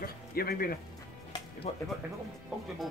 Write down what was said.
Hier ben ik binnen. Even ook de.